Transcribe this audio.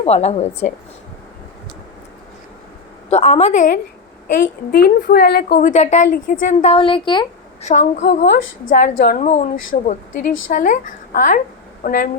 বলা হয়েছে। তো আমাদের এই দিন ফুরালে কবিতাটা লিখেছেন তাহলে কে? শঙ্খ ঘোষ, যার জন্ম 1932 সালে আর ওনার